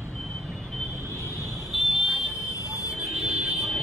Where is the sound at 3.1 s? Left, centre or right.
Centre.